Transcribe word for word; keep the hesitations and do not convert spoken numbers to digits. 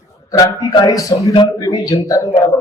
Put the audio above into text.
ક્રાંતિકારી સંવિધાન પ્રેમી જનતાને મારા.